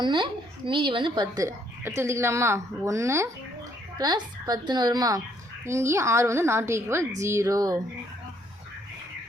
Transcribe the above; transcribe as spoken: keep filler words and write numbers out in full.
ஒன்று, மீதி வந்து பத்து. எடுத்து எழுதிக்கலாமா? ஒன்று ப்ளஸ் பத்துன்னு வருமா? இங்கேயும் ஆறு வந்து not equal zero.